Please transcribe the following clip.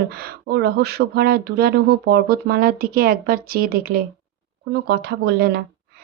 ও রহস্যভরা দুরারোহ পর্বতমালার দিকে একবার চেয়ে দেখলে, কোনো কথা বললে না।